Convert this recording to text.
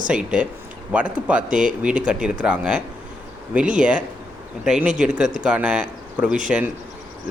Site வடக்கு பார்த்தே வீடு கட்டியிருக்கிறாங்க. வெளியே ட்ரைனேஜ் எடுக்கிறதுக்கான ப்ரொவிஷன்.